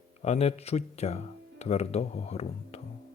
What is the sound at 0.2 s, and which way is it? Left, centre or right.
Speech, left.